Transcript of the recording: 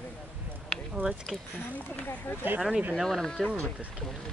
Well, let's get the... I don't even know what I'm doing with this camera.